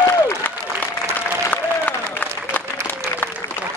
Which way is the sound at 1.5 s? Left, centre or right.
Left.